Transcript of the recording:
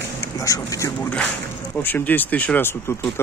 нашего Петербурга. В общем, 10 тысяч раз вот тут вот.